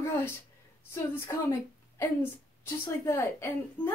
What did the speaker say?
Gosh, so this comic ends just like that, and